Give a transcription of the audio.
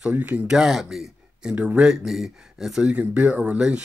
So you can guide me and direct me, and so you can build a relationship.